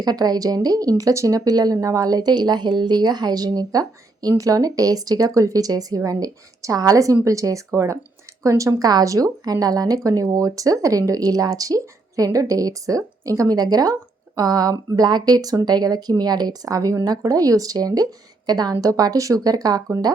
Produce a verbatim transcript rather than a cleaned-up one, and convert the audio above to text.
Try చేయండి. ఇంట్లో చిన్నపిల్లలు ఉన్న వాళ్ళైతే ఇలా హెల్తీగా, హైజీనిక్గా ఇంట్లోనే టేస్టీగా కుల్ఫీ చేసి ఇవ్వండి. చాలా సింపుల్ చేసుకోవడం. కొంచెం కాజు అండ్ అలానే కొన్ని ఓట్స్, రెండు ఇలాచి, రెండు డేట్స్. ఇంకా మీ దగ్గర బ్లాక్ డేట్స్ ఉంటాయి కదా, కిమియా డేట్స్, అవి ఉన్నా కూడా యూస్ చేయండి. ఇంకా దాంతోపాటు షుగర్ కాకుండా.